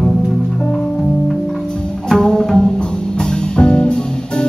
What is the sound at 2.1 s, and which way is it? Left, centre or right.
Music, centre.